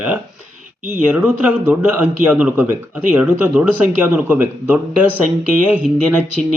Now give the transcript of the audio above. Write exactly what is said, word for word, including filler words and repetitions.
ಈ ಎರಡೂ ಥರ ದೊಡ್ಡ ಅಂಕಿ ಯಾವ್ದು ನೋಡ್ಕೋಬೇಕು, ಅಥವಾ ಎರಡೂ ಥರ ದೊಡ್ಡ ಸಂಖ್ಯೆ ಯಾವ್ದು ನೋಡ್ಕೋಬೇಕು. ದೊಡ್ಡ ಸಂಖ್ಯೆಯ ಹಿಂದಿನ ಚಿಹ್ನೆ.